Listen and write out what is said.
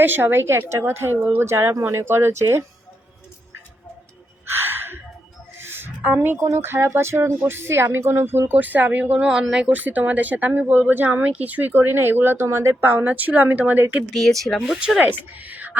সবাইকে একটা কথাই বলবো, যারা মনে করো যে আমি কোনো খারাপ আচরণ করছি, আমি কোনো ভুল করছি, আমি কোনো অন্যায় করছি তোমাদের সাথে, আমি বলবো যে আমি কিছুই করি না, এগুলো তোমাদের পাওনা ছিল, আমি তোমাদেরকে দিয়েছিলাম, বুঝছো গাইস?